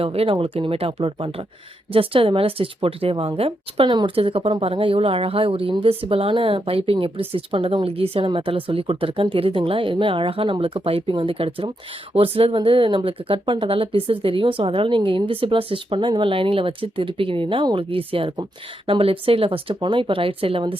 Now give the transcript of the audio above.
நான் உங்களுக்கு இனிமேட்டு அப்லோட் பண்ணுறேன். ஜஸ்ட் அது மேலே ஸ்டிச் போட்டுகிட்டே வாங்க. ஸ்டிச் பண்ண முடிச்சதுக்கப்புறம் பாருங்கள், எவ்வளோ அழகாக ஒரு இன்விசிபிளான பைப்பிங் எப்படி ஸ்டிச் பண்ணுறது உங்களுக்கு ஈஸியான மெத்தடில் சொல்லி கொடுத்துருக்கேன். தெரியுதுங்களா? இதுவுமே அழகாக நம்மளுக்கு பைப்பிங் வந்து கிடச்சிரும். ஒரு சிலர் வந்து நம்மளுக்கு கட் பண்ணுறதால பிசுறு தெரியும். ஸோ அதனால் நீங்கள் இன்விசிபிளாக ஸ்டிச் பண்ணால் இந்த மாதிரி லைனிங்கில் வச்சு திருப்பிக்கிட்டீங்கன்னா உங்களுக்கு ஈஸியாக இருக்கும். நம்ம லெஃப்ட் சைடில் ஃபஸ்ட்டு போனோம், இப்போ ரைட் சைடில் வந்து.